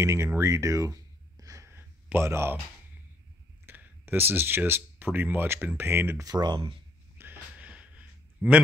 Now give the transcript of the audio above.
And redo. But this has just pretty much been painted from